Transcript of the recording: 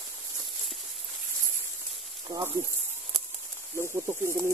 Grabe. Ilang putok yung kanina.